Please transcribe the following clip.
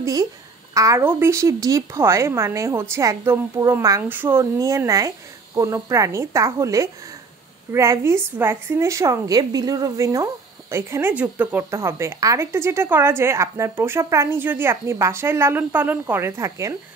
যদি আরও বেশি ডিপ হয়, মানে হচ্ছে একদম পুরো মাংস নিয়ে নেয় কোনো প্রাণী, তাহলে র্যাবিস ভ্যাকসিনের সঙ্গে বিলিরুবিনও এখানে যুক্ত করতে হবে। আরেকটা যেটা করা যায়, আপনার পোষা প্রাণী যদি আপনি বাসায় লালন পালন করে থাকেন,